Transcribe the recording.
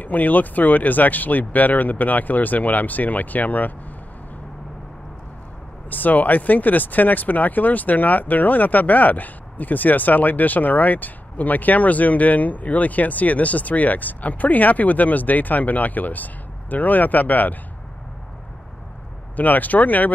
When you look through it, is actually better in the binoculars than what I'm seeing in my camera. So I think that as 10x binoculars, they're really not that bad. You can see that satellite dish on the right. With my camera zoomed in, you really can't see it, and this is 3x. I'm pretty happy with them as daytime binoculars. They're really not that bad. They're not extraordinary, but